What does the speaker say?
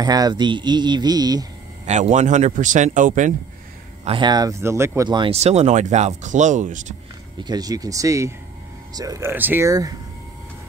I have the EEV at 100% open. I have the liquid line solenoid valve closed because you can see, so it goes here.